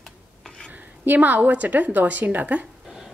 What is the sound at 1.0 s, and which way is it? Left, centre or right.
A woman's voice, right.